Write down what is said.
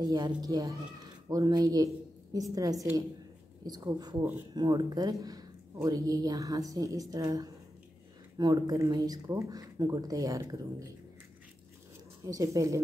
तैयार किया है। और मैं ये इस तरह से इसको मोड़ कर और ये यहाँ से इस तरह मोड़ कर मैं इसको मुकुट तैयार करूँगी। इसे पहले।